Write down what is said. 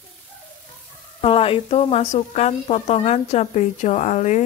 Setelah itu masukkan potongan cabai hijau ale.